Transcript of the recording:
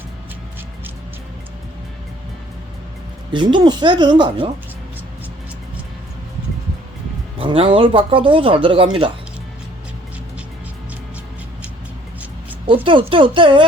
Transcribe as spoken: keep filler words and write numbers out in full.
이 정도면 써야 되는 거 아니야? 방향을 바꿔도 잘 들어갑니다. 어때 어때 어때?